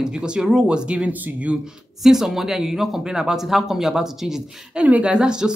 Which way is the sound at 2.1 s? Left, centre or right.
Centre.